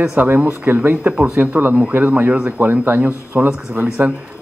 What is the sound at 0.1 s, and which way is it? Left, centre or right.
Speech, right.